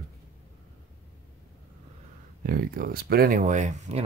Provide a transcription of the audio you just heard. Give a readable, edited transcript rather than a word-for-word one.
There he goes. But anyway, you